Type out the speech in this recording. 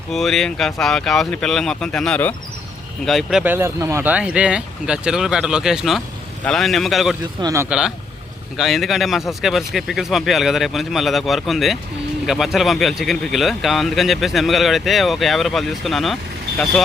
పూరి ఇంకా కావాల్సిన పిల్లలు మొత్తం తిన్నారు. ఇంకా ఇప్పుడే బయలుదేరుతున్నమాట. ఇదే ఇంకా చిలకలూరిపేట లొకేషను. అలానే నిమ్మకాయలు కూడా తీసుకున్నాను అక్కడ. ఇంకా ఎందుకంటే మా సబ్స్క్రైబర్స్కి పికిల్స్ పంపించాలి కదా, రేపు నుంచి మళ్ళీ అదొక వర్క్ ఉంది. ఇంకా పచ్చళ్ళు పంపించాలి, చికెన్ పికిల్. ఇంకా అందుకని చెప్పేసి నిమ్మకాయలు కూడా అయితే ఒక 50 రూపాయలు తీసుకున్నాను. ఇంకా సో.